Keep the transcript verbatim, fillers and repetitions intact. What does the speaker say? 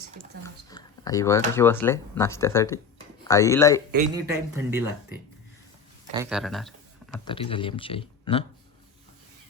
आई बघा कशी बसले नाश्त्यासाठी. आईला एनी टाइम थंडी लागते, काय करणार, म्हातारी झाली आमची आई ना.